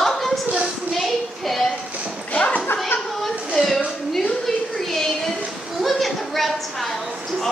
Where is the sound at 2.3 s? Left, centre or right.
Left.